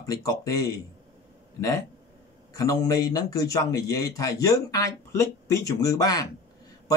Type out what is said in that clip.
ភ្លេចកុកទេណា។ ក្នុងន័យហ្នឹងគឺចង់និយាយថាយើងអាចភ្លេចពីជំងឺបាន។